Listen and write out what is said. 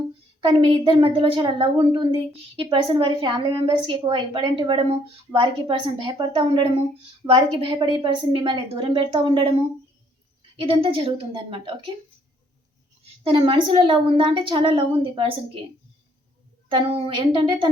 కానీ మీ ఇద్దరి మధ్యలో చాలా లవ్ ఉంటుంది. ఈ పర్సన్ వారి ఫ్యామిలీ మెంబర్స్కి ఎక్కువ ఇంపార్టెంట్ ఇవ్వడము, వారికి పర్సన్ భయపడతా ఉండడము, వారికి భయపడే పర్సన్ మిమ్మల్ని దూరం పెడతా ఉండడము, ఇదంతా జరుగుతుందన్నమాట. ఓకే, తన మనసులో లవ్ ఉందా అంటే చాలా లవ్ ఉంది పర్సన్కి. తను ఏంటంటే తన